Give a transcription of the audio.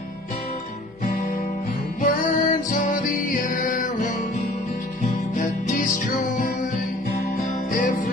Our words are the arrows that destroy every.